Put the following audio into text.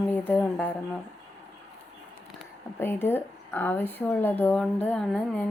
വീതമേ ഉണ്ടായിരുന്നുള്ളൂ. അപ്പോൾ ഇത് ആവശ്യമുള്ളത് കൊണ്ടാണ് ഞാൻ.